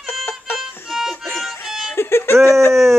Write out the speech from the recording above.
Hooray!